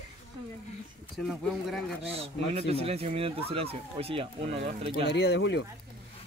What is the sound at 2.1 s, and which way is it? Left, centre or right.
Speech, right.